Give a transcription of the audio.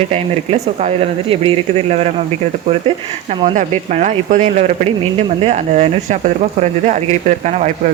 Time இருக்குல்ல. So காலையில் வந்துட்டு எப்படி இருக்குது நிலவரம் அப்படிங்கிறத பொறுத்து நம்ம வந்து அப்டேட் பண்ணலாம். இப்போதைய நிலவரப்படி மீண்டும் வந்து அந்த 140 ரூபாய் குறைஞ்சது அதிகரிப்பதற்கான வாய்ப்புகள்.